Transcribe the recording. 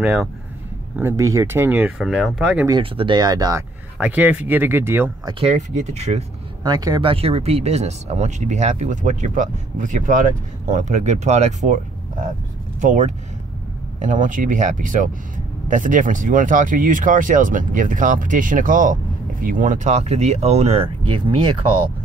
Now. I'm going to be here 10 years from now. I'm probably going to be here till the day I die. I care if you get a good deal. I care if you get the truth. And I care about your repeat business. I want you to be happy with your product. I want to put a good product forward, and I want you to be happy. So that's the difference. If you want to talk to a used car salesman, give the competition a call. If you want to talk to the owner, give me a call.